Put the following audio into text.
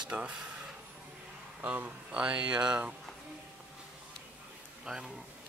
Stuff. I'm